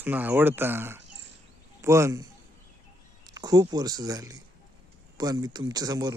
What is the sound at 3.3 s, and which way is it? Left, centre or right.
Speech, centre.